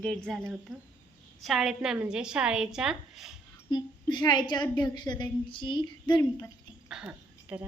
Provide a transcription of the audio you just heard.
Date झालं होतं शाळेत नाही, म्हणजे शाळेच्या शाळेच्या अध्यक्ष त्यांची धर्मपत्नी. हां, तर.